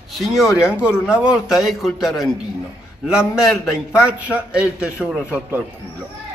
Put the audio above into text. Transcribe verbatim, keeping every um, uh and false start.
Signori, ancora una volta ecco il Tarantino, la merda in faccia e il tesoro sotto al culo.